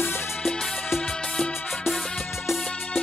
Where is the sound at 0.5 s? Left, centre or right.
Centre.